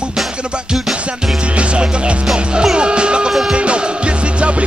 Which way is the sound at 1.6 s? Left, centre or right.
Right.